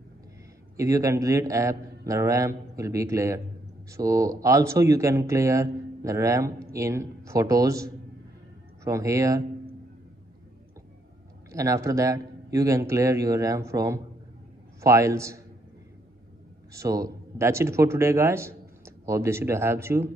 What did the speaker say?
If you can delete app, the RAM will be cleared. So also you can clear the RAM in photos from here, and after that you can clear your RAM from files. So that's it for today guys. Hope this video helps you.